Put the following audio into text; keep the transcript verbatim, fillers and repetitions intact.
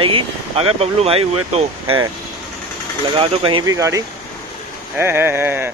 अगर बबलू भाई हुए तो है, लगा दो कहीं भी गाड़ी है है है।